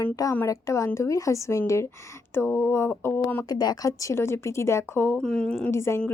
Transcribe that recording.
আমার একটা বান্ধবীর হাজব্যান্ডের। তো ও আমাকে দেখাচ্ছিল যে প্রীতি দেখো ডিজাইনগুলো।